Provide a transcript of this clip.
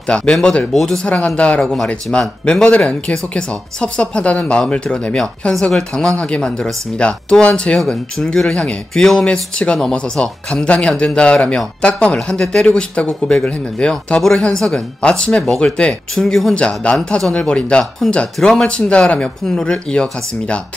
멤버들 모두 사랑한다 라고 말했지만 멤버들은 계속해서 섭섭하다는 마음을 드러내며 현석을 당황하게 만들었습니다. 또한 재혁은 준규를 향해 귀여움의 수치가 넘어서서 감당이 안 된다 라며 딱밤을 한 대 때리고 싶다고 고백을 했는데요. 더불어 현석은 아침에 먹을 때 준규 혼자 난타전을 벌인다, 혼자 드럼을 친다 라며 폭로를 이어갔습니다.